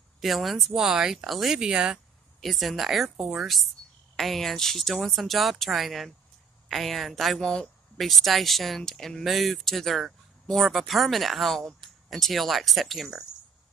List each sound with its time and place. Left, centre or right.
0.2 s speech: centre